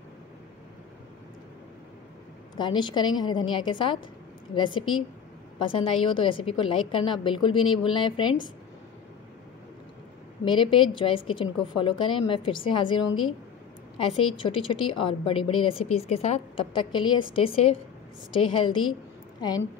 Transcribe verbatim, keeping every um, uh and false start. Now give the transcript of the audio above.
Garnish करेंगे हरे धनिया के साथ। रेसिपी पसंद आई हो तो रेसिपी को लाइक करना बिल्कुल भी नहीं भूलना है फ्रेंड्स। मेरे page Joyce kitchen को फॉलो करें। मैं फिर से हाजिर होंगी ऐसे ही छोटी छोटी और बड़ी बड़ी रेसिपीज़ के साथ। तब तक के लिए stay safe, stay healthy and।